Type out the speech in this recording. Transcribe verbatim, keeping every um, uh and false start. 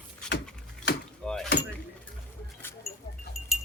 ก้อย